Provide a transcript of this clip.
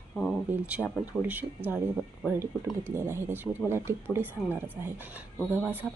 वेलची आपण थोडीशी जाडी भरडी कुटून घेतलेली आहे. त्याची मी तुम्हाला टीप पुढे सांगणारच आहे. गव्हाचा.